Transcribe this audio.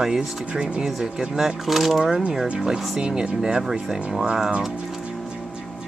I used to create music. Isn't that cool, Lauren? You're like seeing it in everything. Wow.